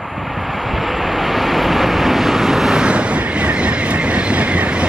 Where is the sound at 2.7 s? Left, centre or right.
Right.